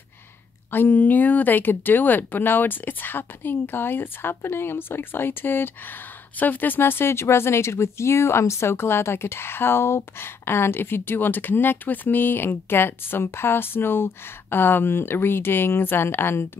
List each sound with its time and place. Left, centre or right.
0.7 s speech: left